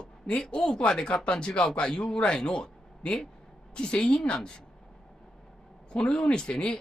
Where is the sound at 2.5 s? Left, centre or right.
Left.